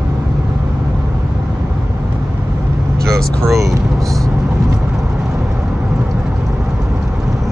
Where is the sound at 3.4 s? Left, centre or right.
Centre.